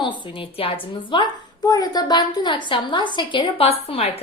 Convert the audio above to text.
Suyuna ihtiyacımız var. Bu arada ben dün akşamdan şekere bastım arkadaşlar.